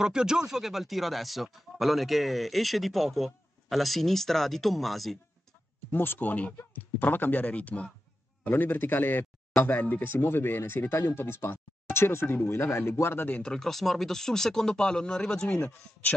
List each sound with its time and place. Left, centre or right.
0.0 s speech: centre
5.9 s speech: left
13.3 s speech: centre